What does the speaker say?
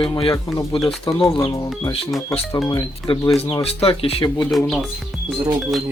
Як воно буде встановлено, значить, на постаменті. Приблизно ось так. І ще буде у нас зроблені.